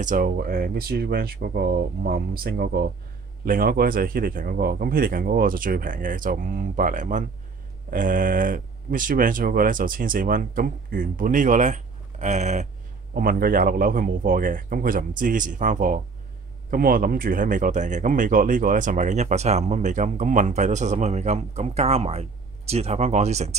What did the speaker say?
就Mystery Ranch 嗰個55升嗰個，另外一個咧就係 Helikon 嗰個。咁 Helikon 嗰個就最平嘅，就500零蚊。Mystery Ranch 嗰個咧就1400蚊。咁原本呢個咧，我問過26樓佢冇貨嘅，咁佢就唔知幾時翻貨。咁我諗住喺美國訂嘅，咁美國呢個咧就賣緊175蚊美金，咁運費都70蚊美金，咁加埋折合翻港紙成。